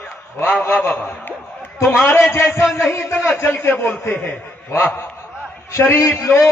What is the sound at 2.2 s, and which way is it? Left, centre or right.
A man's voice, left.